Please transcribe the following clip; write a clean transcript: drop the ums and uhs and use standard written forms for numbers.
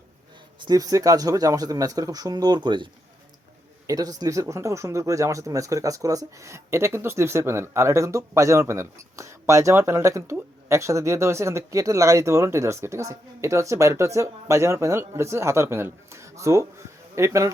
স্লিভসে কাজ হবে জামার সাথে ম্যাচ করে খুব সুন্দর করে। এটা হচ্ছে স্লিভসের পোর্শনটা, খুব সুন্দর করে জামার সাথে ম্যাচ করে কাজ করা আছে। এটা কিন্তু স্লিভসের প্যানেল আর এটা কিন্তু পায়জামার প্যানেল। পায়জামার প্যানেলটা কিন্তু একসাথে দিয়ে দেওয়া হয়েছে, এখান থেকে কেটে লাগাই দিতে পারবেন টেলার্সকে, ঠিক আছে। এটা হচ্ছে বাইরেটা হচ্ছে পায়জামার প্যানেল, এটা হচ্ছে হাতার প্যানেল। সো এই প্যানেল।